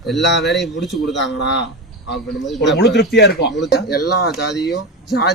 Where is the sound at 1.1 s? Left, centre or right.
Left.